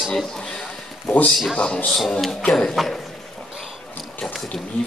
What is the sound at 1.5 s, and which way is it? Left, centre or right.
Speech, left.